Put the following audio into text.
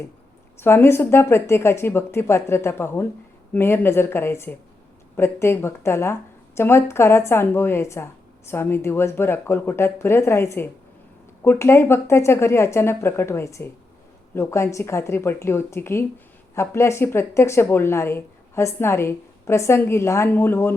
स्वामीसुद्धा प्रत्येकाची भक्तिपात्रता पाहून मेहर नजर करायचे. प्रत्येक भक्ताला चमत्काराचा अनुभव यायचा. स्वामी दिवसभर अक्कलकोटात फिरत राहायचे. कुठल्याही भक्ताच्या घरी अचानक प्रकट व्हायचे. लोकांची खात्री पटली होती की आपल्याशी प्रत्यक्ष बोलणारे, हसणारे, प्रसंगी लहान मूल होऊन.